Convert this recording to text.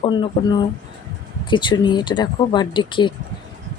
অন্য কোনো কিছু নিয়ে। এটা দেখো বার্থডে কেক।